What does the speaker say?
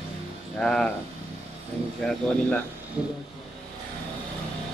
Yan. Ang ginagawa nila.